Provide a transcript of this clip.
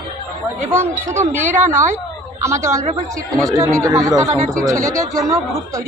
এবং শুধু মেয়েরা নয়, আমাদের honourable chief minister Mamata Banerjee ছেলেদের জন্য গ্রুপ তৈরি।